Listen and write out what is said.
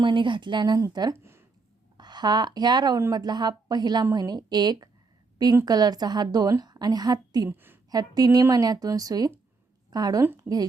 मणी घातल्यानंतर ह्या राऊंडमधला हा पहिला मणी 1, पिंक कलरचा हा 2 आणि हा 3, ह्या तिन्ही मण्यातून सुई काढून घ्यायची.